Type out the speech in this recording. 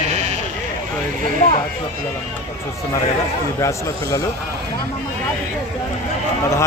So ఇది ఈ బ్యాచ్లో పిల్లలు అనమాట. చూస్తున్నారు కదా, ఈ బ్యాచ్లో పిల్లలు. 16.